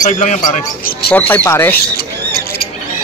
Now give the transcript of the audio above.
5 lang yan pare. 4-5 pares.